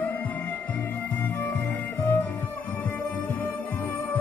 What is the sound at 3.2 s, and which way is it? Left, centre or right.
Music, left.